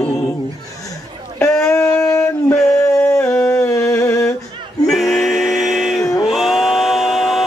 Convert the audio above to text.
And make me.